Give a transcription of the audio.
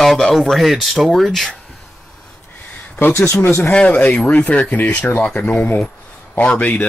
All the overhead storage. Folks, this one doesn't have a roof air conditioner like a normal RV